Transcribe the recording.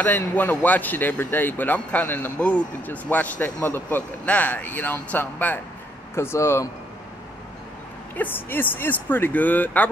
I didn't want to watch it every day, but I'm kind of in the mood to just watch that motherfucker now. You know what I'm talking about? Cause it's pretty good. I